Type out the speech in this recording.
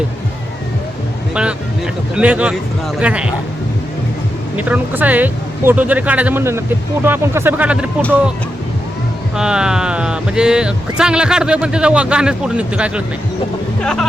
पण मेकअप कसं आहे मित्रांनो, कसं आहे, फोटो जरी काढायचं म्हणलं ना, ते फोटो आपण कसं बी काढला तरी फोटो म्हणजे चांगला काढतोय, पण त्याचा गाण्याच फोटो निघतोय, काय कळत नाही.